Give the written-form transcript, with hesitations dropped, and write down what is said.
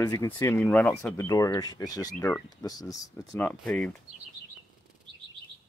As you can see, I mean, right outside the door, it's just dirt. It's not paved.